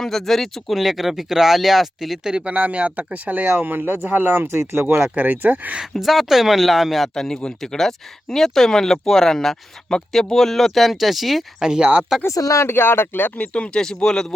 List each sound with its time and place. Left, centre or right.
0.0 s speech: centre
2.5 s speech: right
5.9 s speech: centre
7.1 s speech: centre
11.6 s speech: centre
12.3 s speech: left
12.6 s speech: left
13.4 s speech: centre